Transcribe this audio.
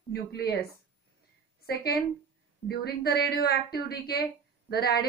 Nucleus. Second, during the radioactive decay, the